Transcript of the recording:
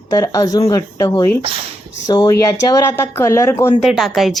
तर अजून घट्ट होईल. सो याच्यावर आता कलर कोणते टाकायचे?